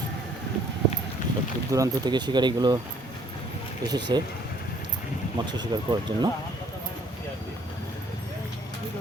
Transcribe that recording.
সব দূর দূরান্ত থেকে শিকারিগুলো এসেছে মৎস্য শিকার করার জন্য।